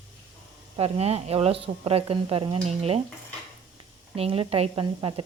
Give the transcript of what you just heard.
பாருங்கள் எவ்வளோ சூப்பராக இருக்குதுன்னு பாருங்கள். நீங்களும் ட்ரை பண்ணி பார்த்துட்டு.